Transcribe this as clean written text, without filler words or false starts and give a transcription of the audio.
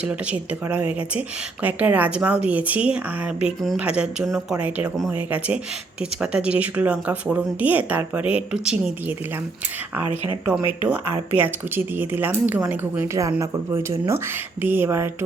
ওটা সেদ্ধ করা হয়ে গেছে। কয়েকটা রাজমাও দিয়েছি। আর বেগুন ভাজার জন্য কড়াইটা এরকম হয়ে গেছে। তেজপাতা, জিরে, শুকনো লঙ্কা ফোড়ন দিয়ে তারপরে একটু চিনি দিয়ে দিলাম। আর এখানে টমেটো আর পেঁয়াজ কুচি দিয়ে দিলাম, মানে ঘুগনিটা রান্না করবো ওই জন্য। দিয়ে এবার একটু।